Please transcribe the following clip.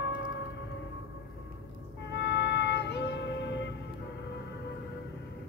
(no speech)